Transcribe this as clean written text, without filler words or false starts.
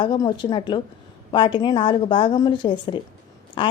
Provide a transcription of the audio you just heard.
భాగము వచ్చినట్లు వాటిని 4 భాగములు చేసిరి.